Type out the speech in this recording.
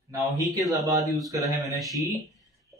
Now he के बाद use करा है मैंने शी।